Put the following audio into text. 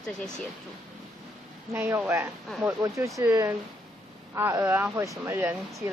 这些协助？没有哎，我就是阿娥啊或什么人寄。